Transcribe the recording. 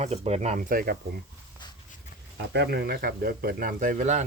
จะเปิดน้ำใส่ครับผม แป๊บหนึ่งนะครับ เดี๋ยวเปิดน้ำใส่เวลา